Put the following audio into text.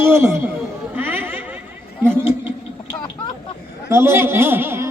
40, ಹಾ.